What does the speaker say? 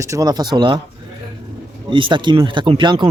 Jest czerwona fasola i z taką pianką.